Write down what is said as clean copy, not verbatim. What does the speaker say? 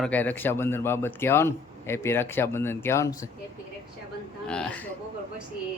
કઈ રક્ષાબંધન બાબત કહેવાનું? હેપી રક્ષાબંધન કહેવાનું છે? હેપી રક્ષાબંધન. તો બપોર પછી.